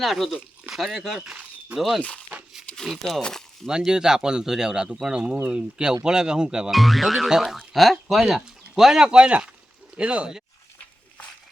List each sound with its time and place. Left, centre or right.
0.0 s speech: centre
3.2 s speech: centre
3.7 s speech: centre
6.7 s speech: centre
9.0 s speech: centre